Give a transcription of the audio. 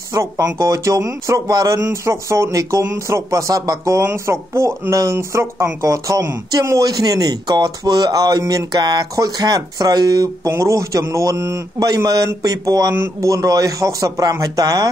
ស្រុកអង្គរជុំ ស្រុកវ៉ារិន ស្រុកសូត្រនិគម ស្រុកប្រាសាទបាគង ស្រុកពួក និងស្រុកអង្គរធំ។ ជាមួយគ្នានេះក៏ធ្វើឲ្យមានការខូចខាតស្រូវពង្រោះចំនួន 32,465 ហិកតា។